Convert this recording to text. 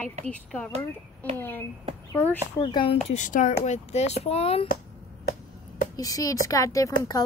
I've discovered, and first we're going to start with this one. You see it's got different colors.